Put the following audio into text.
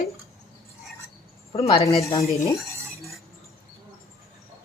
ఇప్పుడు మరగనిద్దాం దీన్ని.